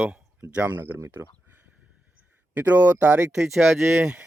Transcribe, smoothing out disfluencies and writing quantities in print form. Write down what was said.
જામનગર. મિત્રો, તારીખ થઈ છે આજે.